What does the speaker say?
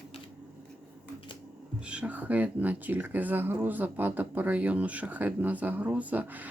Шахедна тільки загроза, пада по району шахедна загроза.